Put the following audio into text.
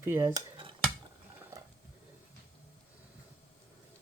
পেঁয়াজ।